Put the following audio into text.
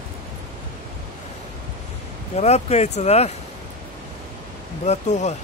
Карабкается, да? Братуха.